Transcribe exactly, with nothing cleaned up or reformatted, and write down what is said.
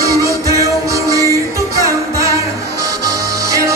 No teu bonito cantar.